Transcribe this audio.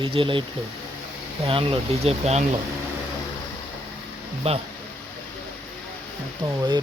DJ లైట్లు, ఫ్యాన్లు, DJ ఫ్యాన్లు. అబ్బా, మొత్తం వైర్.